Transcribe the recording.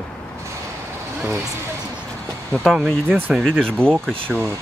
Ну там единственное, видишь, блок еще.